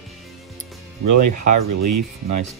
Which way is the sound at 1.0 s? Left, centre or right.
Right.